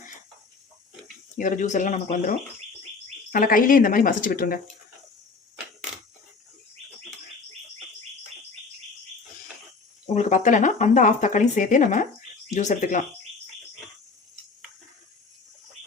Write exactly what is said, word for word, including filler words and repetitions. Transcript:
இதோட ஜூஸ் எல்லாம் நமக்கு வந்துடும். நல்லா கையிலேயே இந்த மாதிரி மசிச்சு விட்டுருங்க. உங்களுக்கு பத்தலைன்னா அந்த ஆஃப் தக்காளியும் சேர்த்தே நம்ம ஜூஸ் எடுத்துக்கலாம்.